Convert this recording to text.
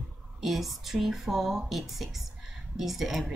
is 3486. This is the average.